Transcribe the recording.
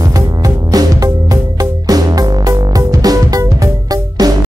(no speech)